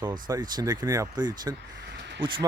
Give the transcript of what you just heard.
Olsa içindekini yaptığı için uçmak.